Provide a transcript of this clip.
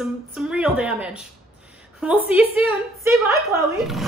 Some real damage. We'll see you soon. Say bye, Chloe.